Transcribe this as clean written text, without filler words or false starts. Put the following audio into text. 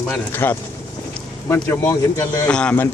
มานะครับ มันจะมองเห็นกันเลย มัน